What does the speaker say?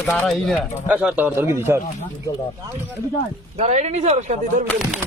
দাঁড়াই না। সর তোর কি সর। দাঁড়া, এটা নিচে।